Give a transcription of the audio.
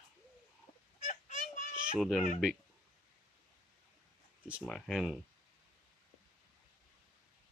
So damn big. This is my hand.